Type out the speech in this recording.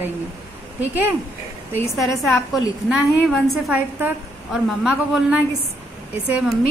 ठीक है, तो इस तरह से आपको लिखना है 1 से 5 तक और मम्मा को बोलना है कि इसे मम्मी।